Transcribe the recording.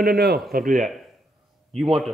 No, no, don't do that. You want the